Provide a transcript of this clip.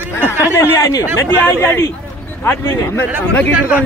तो लिया नहीं, नदी आई गाड़ी आदमी ने। हमें की।